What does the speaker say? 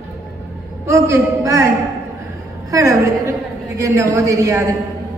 Okay, bye. கடவுளே, எனக்கு என்னவோ தெரியாது.